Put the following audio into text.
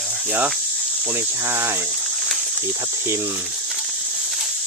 เดี๋ยวโอ้ไม่ใช่ สีทับทิม